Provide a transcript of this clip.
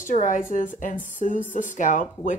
Moisturizes and soothes the scalp, which